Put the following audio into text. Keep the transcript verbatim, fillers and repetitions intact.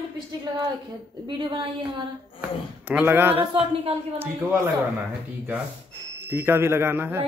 Lipstick लगा रखे, video बनाइए हमारा। हाँ लगा हमारा शॉर्ट निकाल के बनाइए। टीकवा लगाना है, टीका टीका भी लगाना है।